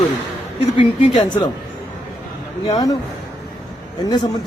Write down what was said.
വരും. ഇത് പിന്നെയും ക്യാൻസൽ ആവും. ഞാൻ എന്നെ സംബന്ധിച്ച്.